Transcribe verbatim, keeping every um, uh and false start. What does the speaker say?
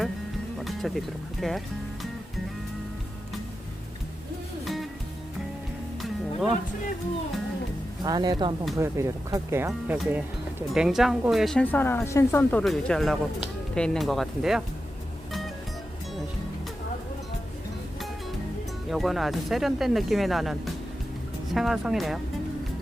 한번 비춰드리도록 할게요. 그리고 안에도 한번 보여드리도록 할게요. 여기 냉장고의 신선한, 신선도를 유지하려고 돼 있는 것 같은데요. 요거는 아주 세련된 느낌이 나는 생화성이네요.